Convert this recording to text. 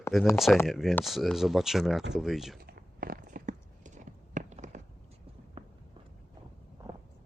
Nęcenie, więc zobaczymy, jak to wyjdzie.